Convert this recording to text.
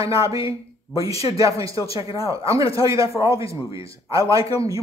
Not be, but you should definitely still check it out. I'm going to tell you that for all these movies. I like them. You